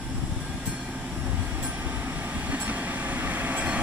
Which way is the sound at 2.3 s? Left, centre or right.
Right.